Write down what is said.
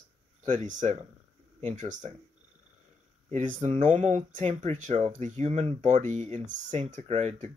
37. Interesting. It is the normal temperature of the human body in centigrade.